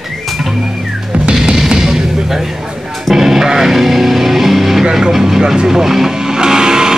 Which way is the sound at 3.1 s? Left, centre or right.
Centre.